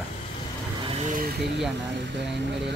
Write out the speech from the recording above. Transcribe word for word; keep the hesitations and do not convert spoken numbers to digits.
அது தெரியாது. அது இப்போ எங்கடையில.